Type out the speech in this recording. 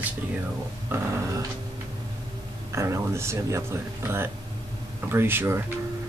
This video, I don't know when this is going to be uploaded, but I'm pretty sure.